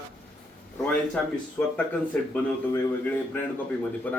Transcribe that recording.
रॉयलच्या आम्ही स्वतः कन्सेप्ट बनवतो वेगवेगळे ब्रँड कॉपीमध्ये पण.